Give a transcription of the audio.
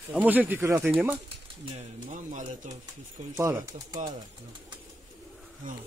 A murzynki koronatej nie ma? Nie, mam, ale to wszystko już parach. To w parach. No. No.